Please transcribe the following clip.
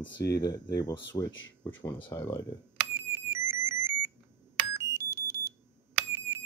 See that they will switch which one is highlighted.